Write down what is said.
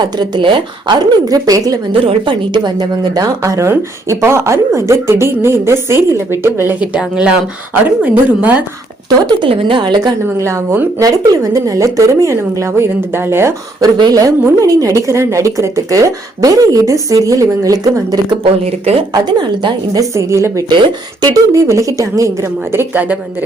பாத்திரத்துல அருண்ங்கிற பேர்ல வந்து ரோல் பண்ணிட்டு வந்தவங்க தான் அருண். இப்போ அருண் வந்து திடீர்னு இந்த சீரியலை விட்டு விலகிட்டாங்களாம். அருண் வந்து ரொம்ப தோட்டத்துல வந்து அழகானவங்களாவும் நடிப்புல வந்து நல்ல திறமையானவங்களாவும் இருந்ததால ஒருவேளை முன்னணி நடிகரா நடிக்கிறதுக்கு வேற எது சீரியல் இவங்களுக்கு வந்திருக்கு போல இருக்கு. அதனாலதான் இந்த சீரியலை விட்டு திடீர்னு விலகிட்டாங்கங்கிற மாதிரி கதை வந்திருக்கு.